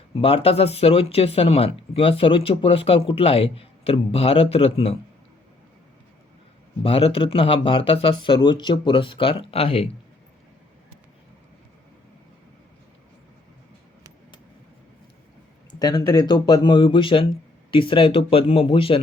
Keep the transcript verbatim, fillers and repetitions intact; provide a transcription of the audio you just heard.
भारताचा सर्वोच्च सन्मान किंवा सर्वोच्च पुरस्कार कुठला आहे? तर भारतरत्न. भारतरत्न हा भारताचा सर्वोच्च पुरस्कार आहे. त्यानंतर येतो पद्मविभूषण, तिसरा येतो पद्मभूषण.